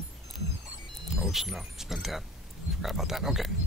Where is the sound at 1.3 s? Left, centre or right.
Centre.